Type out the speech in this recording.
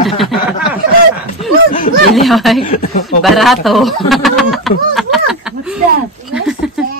Dili oy. Barato. What's that?